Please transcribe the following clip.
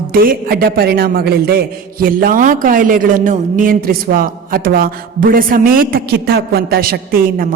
ಯಾವುದೇ ಅಡ್ಡ ಪರಿಣಾಮಗಳಿಲ್ಲದೆ ಎಲ್ಲ ಕಾಯಿಲೆಗಳನ್ನು ನಿಯಂತ್ರಿಸುವ ಅಥವಾ ಬುಡ ಸಮೇತ ಕಿತ್ತಾಕುವಂಥ ಶಕ್ತಿ ನಮ್ಮ.